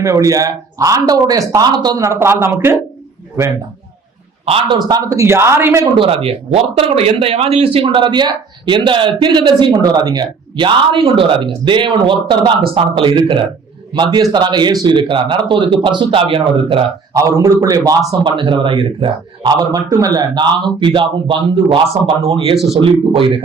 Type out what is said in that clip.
ஒழிய ஆண்டவருடைய ஸ்தானத்தை வந்து நடத்துற ஆள் நமக்கு வேண்டாம். ஆண்டவர் ஸ்தானத்துக்கு யாரையுமே கொண்டு வராதீங்க. ஒருத்தர் கூட, எந்த எவாஞ்சலிஸ்டையும் கொண்டு வராதீங்க, எந்த தீர்க்கதரிசியும் கொண்டு வராதீங்க, யாரையும் கொண்டு வராதீங்க. தேவன் ஒருத்தர் தான் அந்த ஸ்தானத்துல இருக்கிறார். மத்தியஸ்தராக இயேசு இருக்கிறார். நடத்துவதற்கு பரிசுத்த ஆவியானவர் இருக்கிறார். அவர் உங்களுக்குள்ளே வாசம் பண்ணுகிறவராக இருக்கிறார். அவர் மட்டுமல்ல, நானும் பிதாவும் வந்து வாசம் பண்ணுவோம் இயேசு சொல்லிவிட்டு போயிருக்கிறார்.